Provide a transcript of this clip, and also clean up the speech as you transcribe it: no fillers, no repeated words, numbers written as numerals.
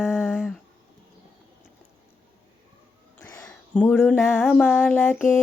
మూడు నామాలకే.